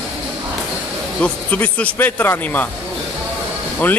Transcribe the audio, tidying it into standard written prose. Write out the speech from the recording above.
Du bist zu spät dran immer. Und